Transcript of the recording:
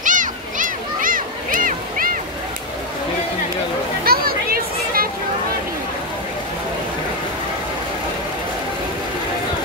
Oh, look, there's a Statue of Liberty.